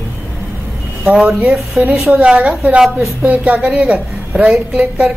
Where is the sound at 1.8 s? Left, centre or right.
Right.